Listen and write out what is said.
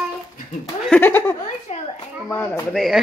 Come on over there.